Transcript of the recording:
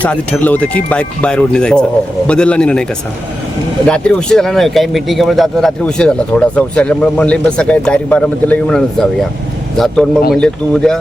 आधी ठरलं होतं की बाय रोडने जायचं. हो. बदलला निर्णय कसा? रात्री उशीर झाला ना, काही मिटिंगमुळे जाता रात्री उशीर झाला थोडासा. उशीर झाल्यामुळे म्हणले बस सकाळी डायरेक्ट बारामतीला विमानानं जाऊया. जातो आणि मग म्हणले तू उद्या.